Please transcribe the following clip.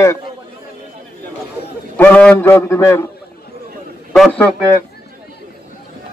মনোরঞ্জন দিবেন দর্শকদের।